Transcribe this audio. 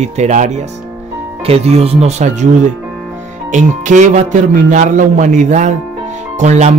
Literarias. Que Dios nos ayude. ¿En qué va a terminar la humanidad con la